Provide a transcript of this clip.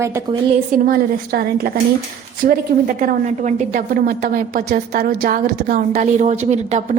బయటకు వెళ్ళి సినిమాలు, రెస్టారెంట్లకని చివరికి మీ దగ్గర ఉన్నటువంటి డబ్బును మొత్తం అయిపోచేస్తారు. జాగ్రత్తగా ఉండాలి. ఈ రోజు మీరు డబ్బును